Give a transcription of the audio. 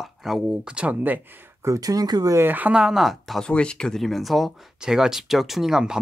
라고 그쳤는데, 그 튜닝 큐브에 하나하나 다 소개시켜 드리면서 제가 직접 튜닝한